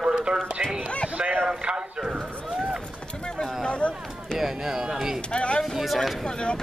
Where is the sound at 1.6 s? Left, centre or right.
Right.